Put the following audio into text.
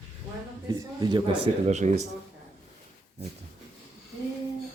Видеокассеты даже есть. Это.